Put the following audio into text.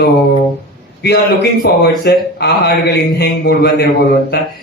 We are looking forward, sir, ಆ ಹಾಡುಗಳು ಇನ್ ಹೆಂಗ್ ಮೂಡ್ ಬಂದಿರ್ಬೋದು ಅಂತ.